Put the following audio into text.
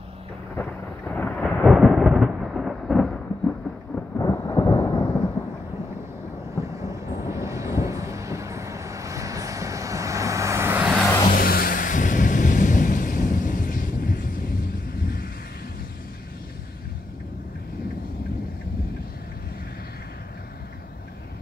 (no speech)